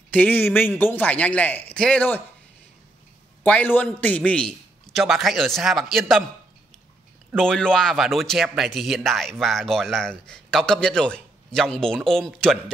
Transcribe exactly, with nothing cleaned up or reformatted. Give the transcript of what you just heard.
Thì mình cũng phải nhanh lẹ, thế thôi. Quay luôn tỉ mỉ cho bác khách ở xa bác yên tâm. Đôi loa và đôi chép này thì hiện đại và gọi là cao cấp nhất rồi. Dòng bốn ôm chuẩn.